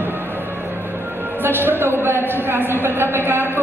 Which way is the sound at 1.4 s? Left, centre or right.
Right.